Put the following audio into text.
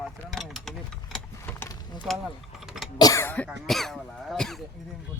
ఇది ఇంకోటి.